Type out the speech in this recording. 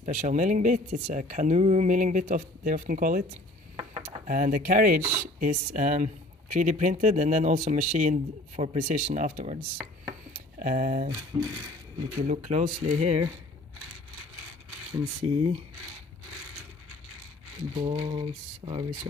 Special milling bit. It's a canoe milling bit, they often call it. And the carriage is 3D printed and then also machined for precision afterwards. If you look closely here, you can see the balls are